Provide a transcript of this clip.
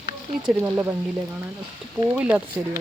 ഈ ചെടി നല്ല ഭംഗിയില്ലേ കാണാൻ? ഒറ്റ പൂവില്ലാത്ത ചെടികൾ.